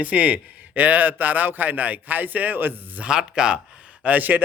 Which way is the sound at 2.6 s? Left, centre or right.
Right.